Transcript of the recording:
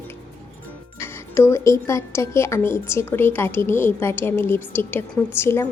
তো এই পার্টটাকে আমি ইচ্ছে করেই কাটিনি, এই পার্টে আমি লিপস্টিকটা খুঁজছিলাম।